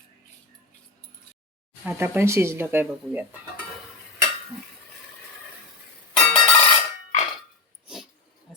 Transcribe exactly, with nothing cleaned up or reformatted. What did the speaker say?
आता पण शिजलं काय बघूयात.